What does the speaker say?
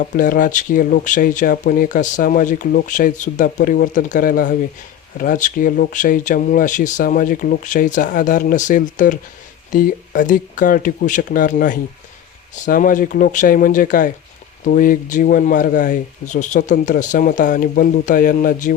आपल्या राजकीय लोकशाहीचे आपण एका सामाजिक लोकशाहीत सुद्धा परिवर्तन करायला हवे. राजकीय लोकशाहीच्या मुळाशी सामाजिक लोकशाहीचा आधार नसेल तर ती अधिक काळ टिकू शकणार नाही. सामाजिक लोकशाही म्हणजे काय? तो एक जीवन मार्ग आहे जो स्वतंत्र, समता आणि बंधुता यांना जीवन.